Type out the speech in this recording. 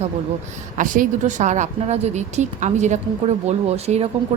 বলবো। আর সেই দুটো সার আপনারা যদি ঠিক আমি যেরকম করে বলবো সেই রকম করে।